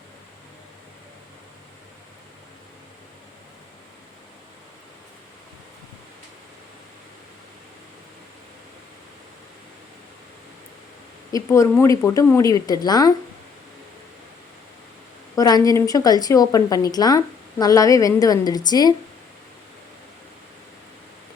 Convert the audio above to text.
இப்போ ஒரு மூடி போட்டு மூடி விட்டுடலாம். ஒரு 5 நிமிஷம் கழித்து ஓப்பன் பண்ணிக்கலாம். நல்லாவே வெந்து வந்துடுச்சு.